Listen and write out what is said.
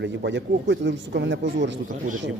Блядь, їбать, якого хуя ти, сука, мене позориш тут ходиш, їбать?